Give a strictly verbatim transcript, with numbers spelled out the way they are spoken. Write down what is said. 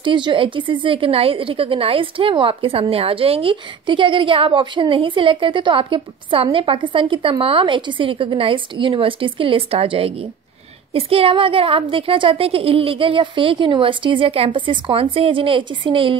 जो H E C से recognised है, वो आपके सामने आ जाएंगी, ठीक है। अगर ये आप ऑप्शन नहीं सिलेक्ट करते तो आपके सामने पाकिस्तान की तमाम H E C recognised universities की लिस्ट आ जाएगी। इसके अलावा अगर आप देखना चाहते हैं कि इलीगल या फेक यूनिवर्सिटीज़ या कैंपसेस कौन से हैं जिन्हें H E C ने।